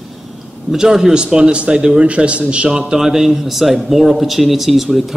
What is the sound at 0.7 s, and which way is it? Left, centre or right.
A man's voice, centre.